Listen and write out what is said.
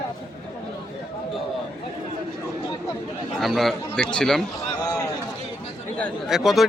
আমরা দেখছিলাম। কত?